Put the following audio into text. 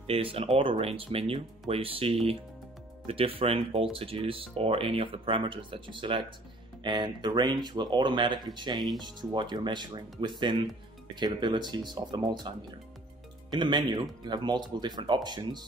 is an Autorange menu where you see the different voltages or any of the parameters that you select, and the range will automatically change to what you're measuring within the capabilities of the multimeter. In the menu, you have multiple different options.